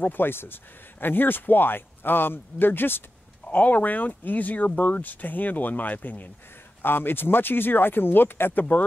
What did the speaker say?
Places. And here's why. They're just all around easier birds to handle, in my opinion. It's much easier. I can look at the bird.